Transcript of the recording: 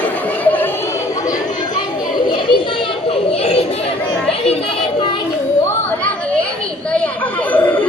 એવી તૈયાર થાય, એવી તૈયાર થાય, એવી તૈયાર થાય કે ઓ લાગે એવી તૈયાર થાય.